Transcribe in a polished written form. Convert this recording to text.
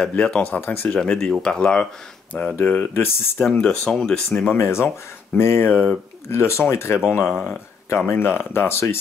Tablette, on s'entend que c'est jamais des haut-parleurs de système de son, de cinéma maison, mais le son est très bon quand même dans ça ici.